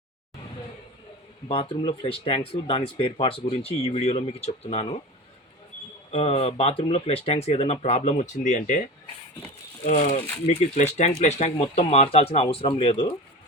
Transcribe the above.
బాత్రూంలో flush tanks, దాని spare parts గురించి ఈ వీడియోలో మీకు చెప్తున్నాను. బాత్రూంలో ఫ్లష్ ట్యాంక్స్ ఏదైనా ప్రాబ్లం వచ్చింది అంటే మీకు ఫ్లష్ ట్యాంక్ మొత్తం మార్చాల్సిన అవసరం లేదు.